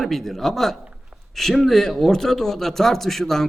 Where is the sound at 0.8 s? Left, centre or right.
Right.